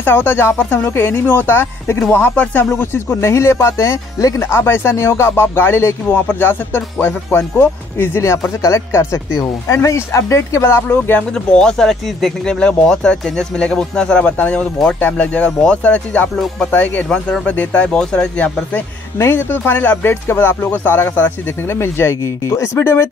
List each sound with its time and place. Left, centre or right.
0.0 s speech: left
8.6 s speech: left
10.9 s speech: left
11.3 s speech: centre
19.1 s speech: left
19.5 s speech: left